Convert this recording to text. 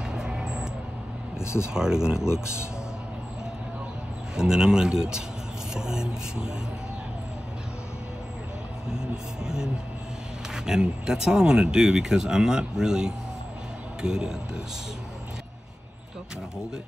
This is harder than it looks. And then I'm going to do it fine, fine, fine, fine. And that's all I want to do because I'm not really good at this. I'm going to hold it.